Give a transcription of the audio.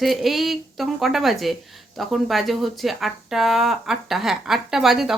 এই তখন কটা বাজে? তখন বাজে হচ্ছে 8টা, হ্যাঁ 8টা বাজে।